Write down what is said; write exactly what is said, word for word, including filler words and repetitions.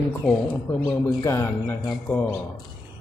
โขงอำเภอเมืองบึงกาฬนะครับ ก็